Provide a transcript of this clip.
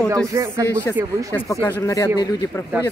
Да, уже как бы все вышли. Сейчас покажем, нарядные люди проходят.